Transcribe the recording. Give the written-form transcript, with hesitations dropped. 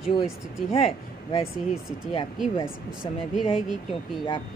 जो स्थिति है वैसी ही स्थिति आपकी वैसे उस समय भी रहेगी, क्योंकि आप।